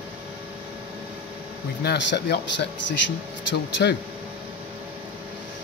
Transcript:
We've now set the offset position of tool 2.